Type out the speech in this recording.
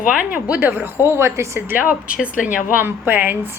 Буде враховуватися для обчислення вам пенсії.